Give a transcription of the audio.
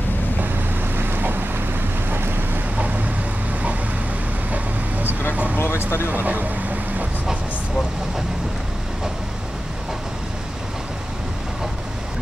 Skoro jak fotbalový stadion na dýlku.